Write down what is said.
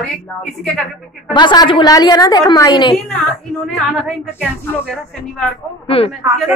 इसी के घर पे। बस आज बुला लिया ना, देख माई ने। इन्होंने आना था, इनका कैंसिल हो गया था शनिवार को।